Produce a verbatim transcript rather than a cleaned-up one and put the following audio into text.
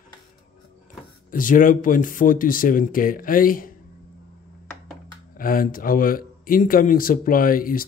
zero point four two seven K A, and our incoming supply is